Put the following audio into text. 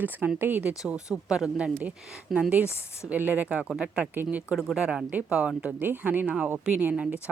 Hills కంటే ఇది super ఉందండి. నంది హిల్స్ వెళ్ళేదే కాకుండా ట్రెక్కింగ్ ఇక్కడ కూడా రండి, బాగుంటుంది అని నా ఒపీనియన్ అండి.